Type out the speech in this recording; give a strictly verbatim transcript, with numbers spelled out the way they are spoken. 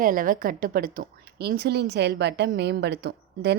அளவை கட்டுப்படுத்தும், இன்சுலின் செயல்பாட்டை மேம்படுத்தும். தென்.